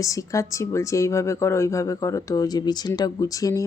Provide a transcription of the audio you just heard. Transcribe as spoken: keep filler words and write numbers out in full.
শিখাচ্ছি, বলছি এইভাবে করো, ওইভাবে করো। তো যে বিছানাটা গুছিয়ে নিয়ে।